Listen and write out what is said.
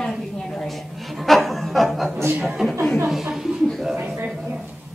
If you can't write it.